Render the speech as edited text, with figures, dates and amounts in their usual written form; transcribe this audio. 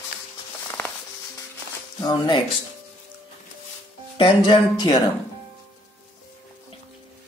Now next, tangent theorem.